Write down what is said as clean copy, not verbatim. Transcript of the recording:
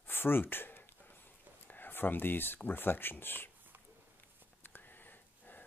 Fruit from these reflections.